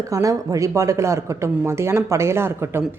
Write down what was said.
வழிபாடுகளாக இருக்கட்டும், மதியானம் படையலாக இருக்கட்டும்.